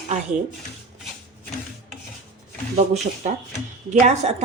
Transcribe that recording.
आहे. बघू शकता, गॅस आता.